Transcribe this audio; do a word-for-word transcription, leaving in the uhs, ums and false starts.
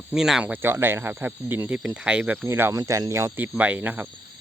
มีน้ำก็เจาะได้นะครับ ถ้าดินที่เป็นไถแบบนี้เรามันจะเหนียวติดใบนะครับ